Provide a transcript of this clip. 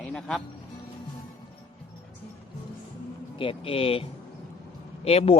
นะครับ เกรด A A บวก